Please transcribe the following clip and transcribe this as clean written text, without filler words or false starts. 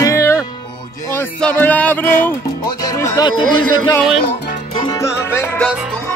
Here on Summit Avenue, we've got the music going. Nunca vengas tú.